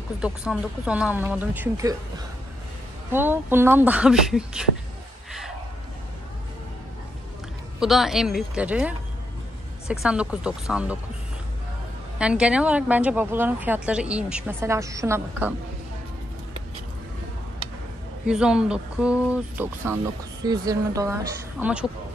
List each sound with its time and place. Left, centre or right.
0.2 s a woman's voice: centre
7.8 s a woman's voice: centre
12.2 s a woman's voice: centre
18.2 s a woman's voice: centre